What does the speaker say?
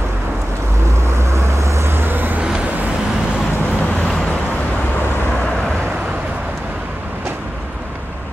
(no speech)